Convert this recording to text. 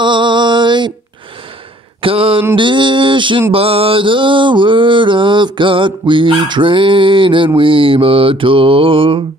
Conditioned by the word of God, we train and we mature.